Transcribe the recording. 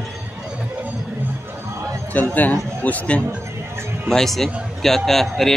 चलते हैं, पूछते हैं भाई से क्या क्या रेट।